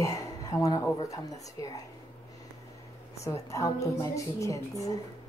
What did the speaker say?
I want to overcome this fear. So with the help of my two kids.